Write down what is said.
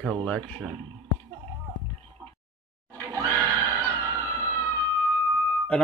Collection. And